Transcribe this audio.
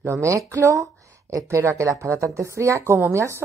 Lo mezclo, espero a que las patatas estén frías. Como me ha